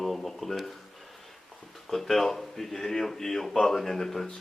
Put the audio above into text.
Коли котел підігрів і опалення не працює.